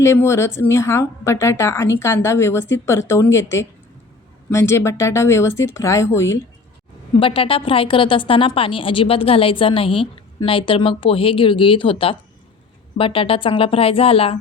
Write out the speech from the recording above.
फ्लेमवरच मी हा बटाटा आणि कांदा व्यवस्थित परतवून घेते, म्हणजे बटाटा व्यवस्थित फ्राय होईल. बटाटा फ्राय करत असताना पाणी अजिबात घालायचा नाही, नाहीतर मग पोहे गिळगिळीत होतात. बटाटा चांगला फ्राय झाला.